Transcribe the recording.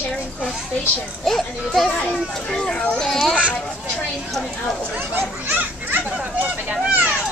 Charing Cross Station. It doesn't talk there. Train coming out of the tunnel.